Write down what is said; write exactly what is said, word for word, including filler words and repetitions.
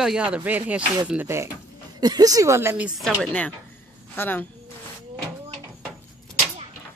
Show y'all the red hair she has in the back. She won't let me show it now. Hold on.